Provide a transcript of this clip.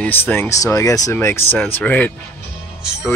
These things, so I guess it makes sense, right?